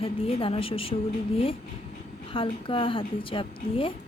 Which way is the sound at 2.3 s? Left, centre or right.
Left.